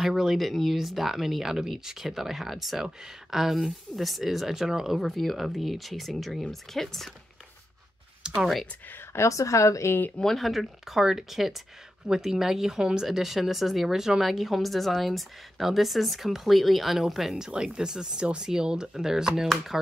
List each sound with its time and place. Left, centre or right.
0.0 s speech: centre
8.2 s computer keyboard: centre
9.1 s speech: left
10.1 s speech: centre
19.4 s speech: centre